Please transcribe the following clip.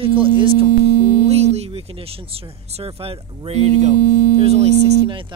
Vehicle is completely reconditioned, certified, ready to go. There's only 69,000.